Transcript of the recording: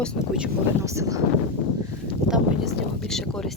На кучу повиносила. Там мені з нього більше користі.